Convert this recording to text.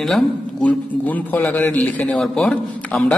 নিলাম। গুণফল আকারে লিখে নেওয়ার পর আমরা